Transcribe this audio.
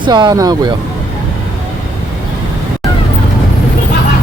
하나 하고요.